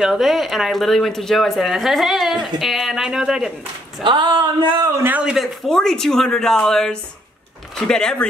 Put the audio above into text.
Killed it, and I literally went to Joe, I said, and I know that I didn't. So. Oh no, Natalie bet $4,200. She bet everything.